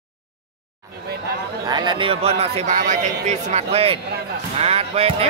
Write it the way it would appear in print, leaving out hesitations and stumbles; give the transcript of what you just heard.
ឥឡូវនេះបងប្អូនមកសេវាវាយចេញពីស្មាតវេតស្មាតវេតនេះ។